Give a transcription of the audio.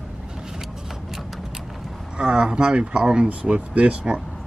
I'm having problems with this one.